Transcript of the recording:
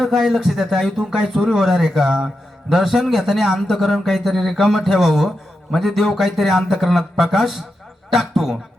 काय लक्ष देता, इथून काय चोरी होणार आहे का? दर्शन घेताना अंतकरण काहीतरी रिकामं ठेवावं, म्हणजे देव काहीतरी अंतकरणात प्रकाश टाकतो.